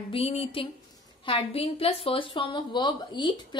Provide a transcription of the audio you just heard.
Been eating. Had been plus first form of verb eat.